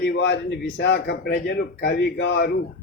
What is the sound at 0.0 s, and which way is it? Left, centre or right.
Speech, left.